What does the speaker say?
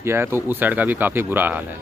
किया है तो उस साइड का भी काफ़ी बुरा हाल है।